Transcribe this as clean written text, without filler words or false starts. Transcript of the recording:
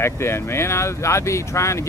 Back then, man. I'd be trying to get